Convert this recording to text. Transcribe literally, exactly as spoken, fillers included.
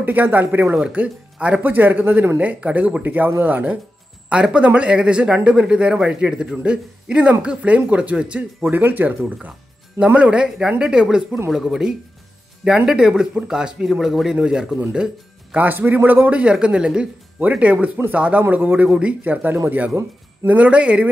പൊട്ടിക്കാൻ താല്പര്യമുള്ളവർക്ക് അരപ്പ് ചേർക്കുന്നതിന് മുന്നേ കടുക് പൊട്ടിക്കാവുന്നതാണ്. അരപ്പ് നമ്മൾ ഏകദേശം രണ്ട് മിനിറ്റ് നേരം വഴറ്റിയെടുത്തിട്ടുണ്ട്. ഇനി നമുക്ക് ഫ്ലെയിം കുറച്ച് വെച്ച് പൊടികൾ ചേർത്ത് കൊടുക്കാം. നമ്മളിവിടെ രണ്ട് ടേബിൾ സ്പൂൺ മുളക് പൊടി, രണ്ട് ടേബിൾ സ്പൂൺ കാശ്മീരി മുളക് പൊടി എന്നിവ ചേർക്കുന്നുണ്ട്. കാശ്മീരി മുളക് പൊടി ചേർക്കുന്നില്ലെങ്കിൽ ഒരു ടേബിൾ സ്പൂൺ സാദാ മുളക് പൊടി കൂടി ചേർത്താലും മതിയാകും. നിങ്ങളുടെ എരിവിന്